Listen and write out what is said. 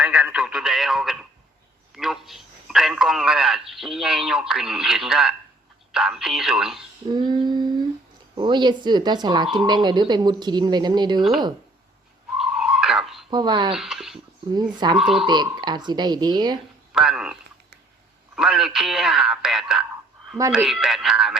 อนกันถูกตัวใดเขาก็ยกแผ่นกล้องกระดาษใหญ่ๆยกขึ้นเห็นถ้า340 อืมโอ้ยอย่าซื้อแต่ฉลากกินแบ่งเลยเด้อไปมุดขี้ดินไว้นำแน่เด้อ ครับ เพราะว่าสามตัวแตกอาจสิได้เด้ บ้านเลขที่58อ่ะ บ้านเลข ไอ้85